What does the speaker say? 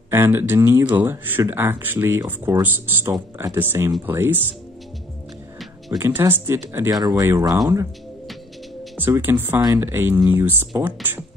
And the needle should actually, of course, stop at the same place. We can test it the other way around. So we can find a new spot.